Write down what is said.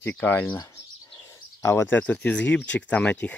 Вертикально. А вот этот изгибчик там этих.